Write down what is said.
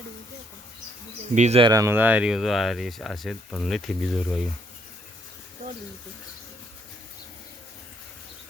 બીજારાનું આ રહ્યું, જો આ રહ્યું, આ છે પણ નથી બીજું રહ્યું.